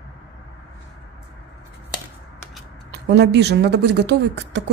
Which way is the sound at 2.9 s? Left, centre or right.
Right.